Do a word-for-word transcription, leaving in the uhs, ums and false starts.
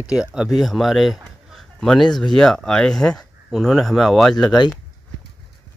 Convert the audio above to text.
कि अभी हमारे मनीष भैया आए हैं, उन्होंने हमें आवाज़ लगाई।